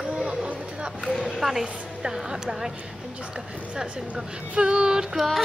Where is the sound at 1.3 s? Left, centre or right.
Centre.